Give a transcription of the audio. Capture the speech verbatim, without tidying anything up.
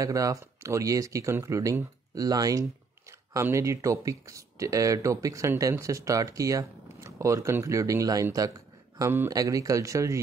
Paragraph और ये इसकी कंक्लूडिंग लाइन। हमने जी topic topic sentence से स्टार्ट किया और कंक्लूडिंग लाइन तक। हम एग्रीकल्चर।